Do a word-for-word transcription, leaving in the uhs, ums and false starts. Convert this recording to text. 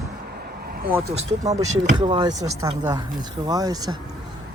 От, ось тут, мабуть, ще відкривається, ось так, да, відкривається.